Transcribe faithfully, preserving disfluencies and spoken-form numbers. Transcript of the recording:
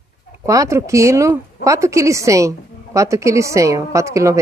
quatro quilos, quatro quilos e cem. quatro quilos e cem, ó. quatro quilos e noventa.